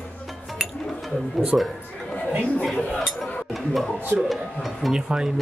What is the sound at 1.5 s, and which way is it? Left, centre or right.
Speech, centre.